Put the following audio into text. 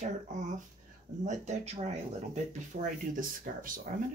Start off and let that dry a little bit before I do the scarf. So I'm going to